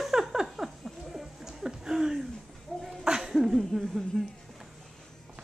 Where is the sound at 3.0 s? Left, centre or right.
Centre.